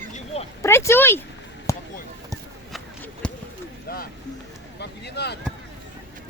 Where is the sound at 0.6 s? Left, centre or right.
Centre.